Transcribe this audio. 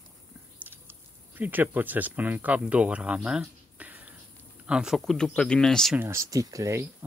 Și ce pot să spun, în cap două rame. Am făcut după dimensiunea sticlei.